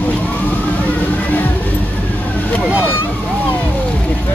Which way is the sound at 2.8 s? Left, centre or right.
Left.